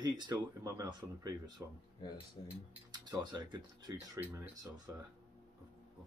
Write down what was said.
Heat's still in my mouth from the previous one. Yeah, same. So I say a good 2 to 3 minutes of.